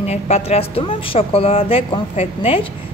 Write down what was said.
Պատրաստում եմ շոկոլադե կոնֆետներ։